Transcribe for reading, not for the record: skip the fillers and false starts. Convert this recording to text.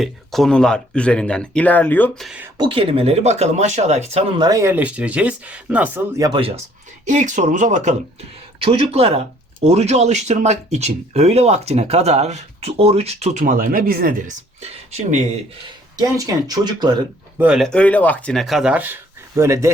Konular üzerinden ilerliyor. Bu kelimeleri bakalım aşağıdaki tanımlara yerleştireceğiz. Nasıl yapacağız? İlk sorumuza bakalım. Çocuklara orucu alıştırmak için öğle vaktine kadar oruç tutmalarına biz ne deriz? Şimdi genç genç çocukların böyle öğle vaktine kadar böyle.